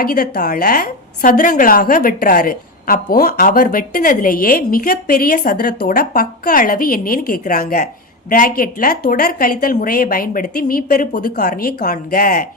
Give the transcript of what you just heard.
காகிதத்தால சதுரங்களாக வெட்டுறாரு. அப்போ அவர் வெட்டுனதுலேயே மிகப்பெரிய சதுரத்தோட பக்க அளவு என்னன்னு கேக்குறாங்க. பிராக்கெட்ல தொடர் கழித்தல் முறையை பயன்படுத்தி மீப்பெரு பொது காரணியை காண்க.